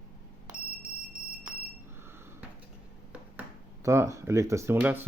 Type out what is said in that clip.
Та електростимуляція.